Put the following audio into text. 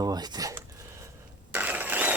Давайте.